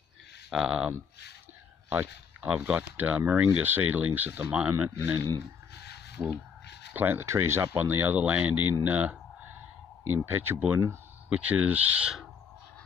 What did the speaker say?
I've got moringa seedlings at the moment, and then we'll plant the trees up on the other land in Phetchabun, which is